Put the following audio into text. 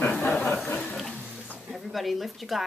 Everybody lift your glass.